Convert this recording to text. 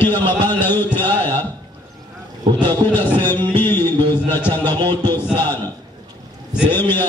Kila mabanda yote haya utakuta sehemu mbili ndio zina changamoto sana. Sehemu ya